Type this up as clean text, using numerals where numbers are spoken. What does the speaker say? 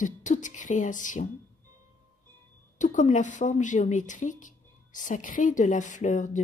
De toute création, tout comme la forme géométrique sacrée de la fleur de